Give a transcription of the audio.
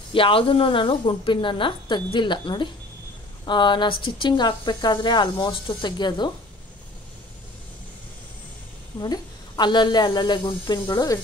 ಯಾವುದನ್ನು ನಾನು ಗುಂಡ್ಪಿನ್ನನ್ನು ತೆಗ್ದಿಲ್ಲ ನೋಡಿ. ನಾನು ಸ್ಟಿಚಿಂಗ್ ಹಾಕಬೇಕಾದ್ರೆ ಆಲ್ಮೋಸ್ಟ್ ತೆಗಿಯೋದು ನೋಡಿ, ಅಲ್ಲಲ್ಲೇ ಅಲ್ಲಲ್ಲೇ ಗುಂಡ್ಪಿನ್ಗಳು.